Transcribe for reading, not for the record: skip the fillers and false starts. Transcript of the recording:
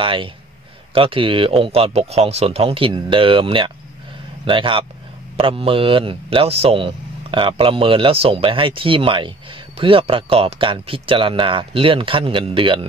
ก็คือองค์กรปกครองส่วนท้องถิ่นเดิมเนี่ย นะครับประเมินแล้วส่งไปให้ที่ใหม่เพื่อประกอบการพิจารณาเลื่อนขั้นเงินเดือน